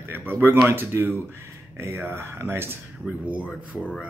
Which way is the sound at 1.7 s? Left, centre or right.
Right.